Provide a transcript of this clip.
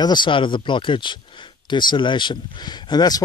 Other side of the blockage, desolation. And that's